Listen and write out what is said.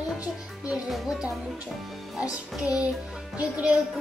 Mucho y rebota mucho. Así que yo creo que